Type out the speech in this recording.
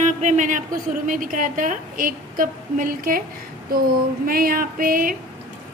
यहाँ पे मैंने आपको शुरू में दिखाया था 1 कप मिल्क है, तो मैं यहाँ पे।